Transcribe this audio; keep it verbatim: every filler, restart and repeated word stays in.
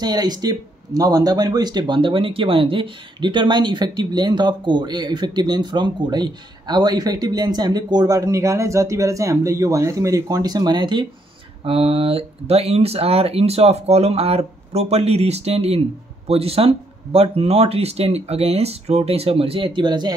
चाहिँ यसलाई स्टेप नभन्दा पनि भयो, स्टेप भन्दा पनि के भन्यो भने determine effective length of code, A effective length from code है। अब इफेक्टिभ लेन्थ चाहिँ हामीले कोडबाट निकाल्ने। जति बेला चाहिँ हामीले यो भनेको थिएँ, मैले कन्डिसन भनेको थिएँ, the ends are ends of column are properly restrained in position but not restrained against rotation भनेपछि यति बेला चाहिँ।